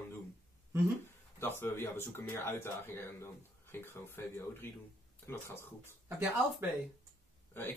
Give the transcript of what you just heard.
Doen. Dachten we, ja, we zoeken meer uitdagingen en dan ging ik gewoon VWO 3 doen. En dat gaat goed. Heb jij A of B? Ik